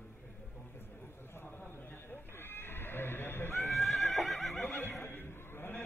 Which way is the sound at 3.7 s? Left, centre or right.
Centre.